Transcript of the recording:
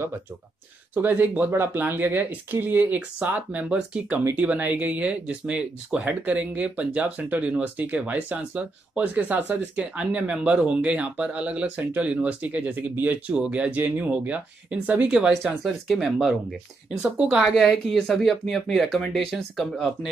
बच्चों का। So guys, एक बहुत बड़ा प्लान लिया गया है। इसके लिए एक 7 मेंबर्स की कमेटी बनाई गई है जिसको हेड करेंगे पंजाब सेंट्रल यूनिवर्सिटी के वाइस चांसलर, और इसके साथ साथ इसके अन्य मेंबर होंगे यहाँ पर अलग अलग सेंट्रल यूनिवर्सिटी के, जैसे कि BHU हो गया, JNU हो गया, इन सभी के वाइस चांसलर इसके मेंबर होंगे। इन सबको कहा गया है कि ये सभी अपनी अपनी रिकमेंडेशंस अपने